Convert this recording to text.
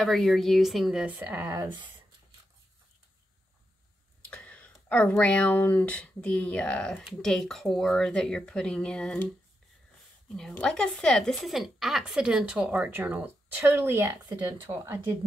Whatever you're using this as around the decor that you're putting in. You know, like I said, this is an accidental art journal, totally accidental. I did